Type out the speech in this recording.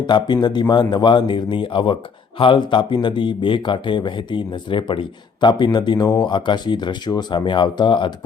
તાપી નદીમાં નવા નીરની આવક. હાલ તાપી નદી બે કાંઠે વહેતી નજરે પડી. તાપી નદીનો આકાશી દ્રશ્યો સામે આવતા અદ્ભુત.